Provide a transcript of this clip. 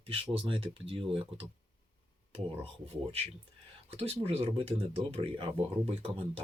Пішло, знаєте, по ділу, як ото порох в очі. Хтось може зробити недобрий або грубий коментар.